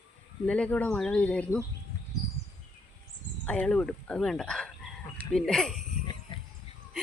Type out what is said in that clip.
ഇന്നലെയൊക്കെ ഇവിടെ മഴ പെയ്തായിരുന്നു. അയാൾ വിടും, അത് വേണ്ട. പിന്നെ.